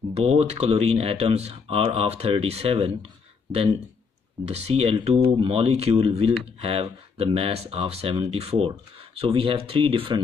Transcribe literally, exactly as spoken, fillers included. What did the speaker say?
both chlorine atoms are of thirty-seven, then the C L two molecule will have the mass of seventy-four. So we have three different